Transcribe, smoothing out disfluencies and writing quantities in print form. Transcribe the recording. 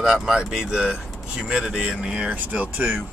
That might be the humidity in the air still too.